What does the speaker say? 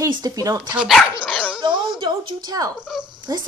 Taste if you don't tell. No, don't you tell. Listen.